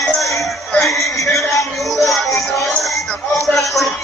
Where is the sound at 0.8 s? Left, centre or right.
Left.